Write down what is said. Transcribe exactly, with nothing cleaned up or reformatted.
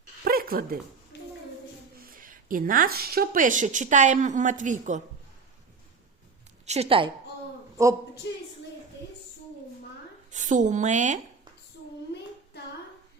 Приклади. І нас що пише? Читає Матвійко. Читай. Об Обчислити сума, суми. суми та.